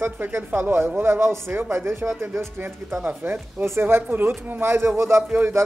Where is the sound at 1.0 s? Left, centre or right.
Right.